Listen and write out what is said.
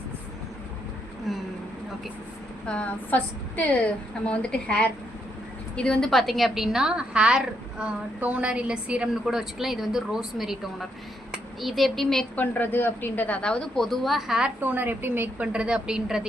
Okay, first நம்ம வந்துட்டு hair, இது வந்து பார்த்திங்க அப்படின்னா ஹேர் டோனர் இல்லை சீரம்னு கூட வச்சுக்கலாம். இது வந்து ரோஸ்மெரி டோனர். இது எப்படி மேக் பண்ணுறது அப்படின்றது, அதாவது பொதுவாக ஹேர் டோனர் எப்படி மேக் பண்ணுறது அப்படின்றது.